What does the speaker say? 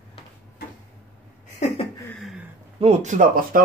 Ну вот сюда поставлю.